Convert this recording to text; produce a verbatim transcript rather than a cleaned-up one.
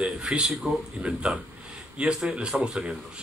Físico y mental. Y este le estamos teniendo.